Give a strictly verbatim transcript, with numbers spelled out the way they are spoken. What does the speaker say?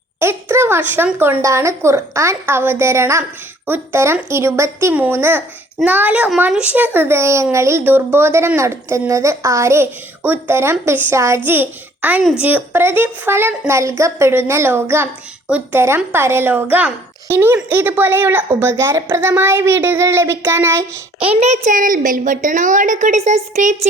എത്ര വർഷം കൊണ്ടാണ് ഖുർആൻ അവതരണം? ഉത്തരം ഇരുപത്തിമൂന്ന്. നാല്, മനുഷ്യ ഹൃദയങ്ങളിൽ ദുർബോധനം നടത്തുന്നത് ആര്? ഉത്തരം പിശാച്. അഞ്ച്, പ്രതിഫലം നൽകപ്പെടുന്ന ലോകം? ഉത്തരം പരലോകം. ഇനിയും ഇതുപോലെയുള്ള ഉപകാരപ്രദമായ വീഡിയോകൾ ലഭിക്കാനായി എന്റെ ചാനൽ ബെൽ ബട്ടണോട് കൂടി സബ്സ്ക്രൈബ്.